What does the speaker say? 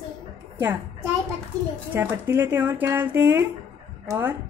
क्या? चाय पत्ती लेते हैं। चाय पत्ती लेते हैं और क्या डालते हैं? और?